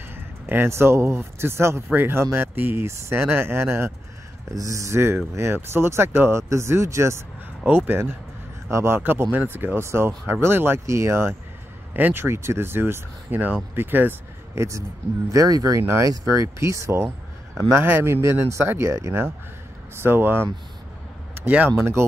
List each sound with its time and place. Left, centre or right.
0.1 s speech: right
4.6 s speech: right
7.6 s speech: right
8.6 s speech: right
14.5 s speech: right
15.8 s speech: right